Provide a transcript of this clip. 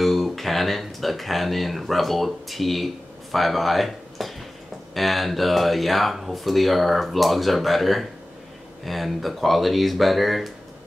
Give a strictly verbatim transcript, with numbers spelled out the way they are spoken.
Canon, the Canon Rebel T five i. And uh, yeah, hopefully our vlogs are better and the quality is better.